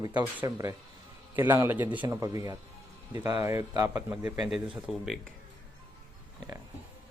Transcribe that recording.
Tapos syempre, kailangan lagyan din siya ng pabigat. Hindi tayo dapat magdepende dun sa tubig. Ayan.